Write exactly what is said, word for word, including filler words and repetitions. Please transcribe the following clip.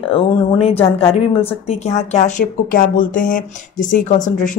उन्हें जानकारी भी मिल सकती है कि हाँ क्या शेप को क्या बोलते हैं, जिससे कि कंसंट्रेशन।